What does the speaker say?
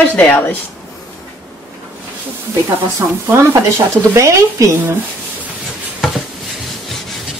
Delas. Vou aproveitar e passar um pano para deixar tudo bem limpinho.